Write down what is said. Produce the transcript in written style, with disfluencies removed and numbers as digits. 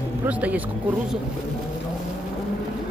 Просто есть кукурузу.